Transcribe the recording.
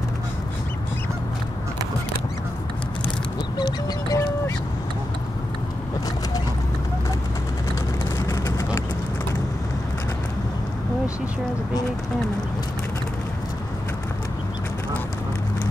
Boy, she sure has a big family.